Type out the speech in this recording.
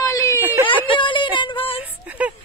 Happy Holi in advance.